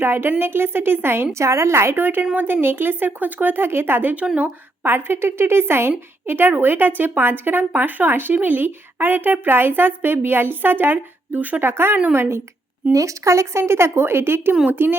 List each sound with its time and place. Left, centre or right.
0.0 s speech: right
11.6 s speech: right
12.9 s speech: right